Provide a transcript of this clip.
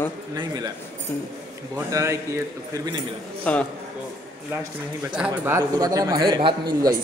नहीं मिला। बहुत ट्राई किए तो फिर भी नहीं मिला। हाँ। तो लास्ट में ही बचा हुआ था, दो रोटी भात के बदला महेर मंगाए। भात मिल जाई।